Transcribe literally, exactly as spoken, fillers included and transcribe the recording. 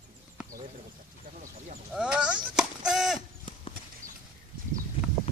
Joder, pero vuestras chicas no lo sabían. Porque...